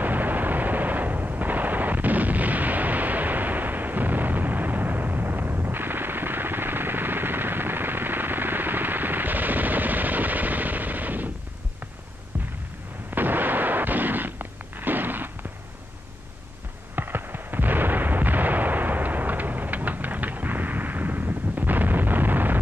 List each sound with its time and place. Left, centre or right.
0.0 s artillery fire: right
13.1 s artillery fire: right
16.9 s artillery fire: right